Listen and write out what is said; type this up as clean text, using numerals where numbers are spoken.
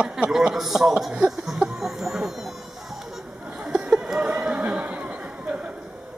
You're the Sultan.